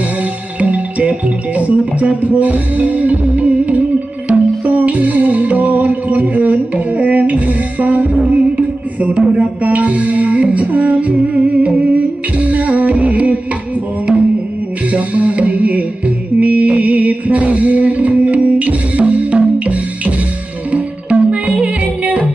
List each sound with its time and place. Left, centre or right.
0.6 s music: right
14.9 s music: right